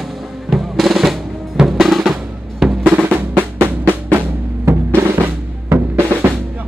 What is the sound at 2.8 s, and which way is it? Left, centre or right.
Drum, right.